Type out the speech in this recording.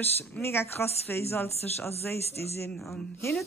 Mega krass wéi salzeg a séiss déi sinn an hien huet.